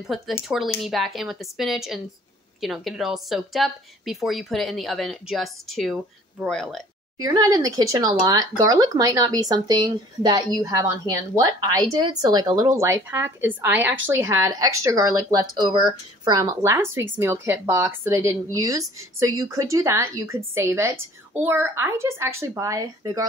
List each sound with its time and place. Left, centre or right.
0.0 s a woman's voice: centre
7.2 s speech: centre